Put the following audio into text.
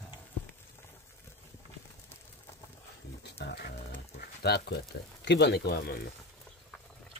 Taku ete. Kibane kwa mana.